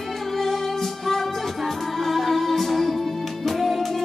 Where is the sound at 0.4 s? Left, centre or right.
Centre.